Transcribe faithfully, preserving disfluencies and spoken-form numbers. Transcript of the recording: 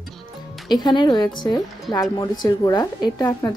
এখানে রয়েছে লাল মরিচের গুঁড়া, এটা আপনাদের।